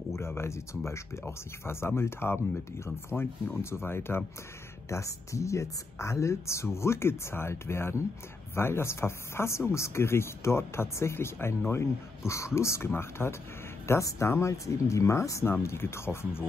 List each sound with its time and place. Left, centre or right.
0.1 s speech: left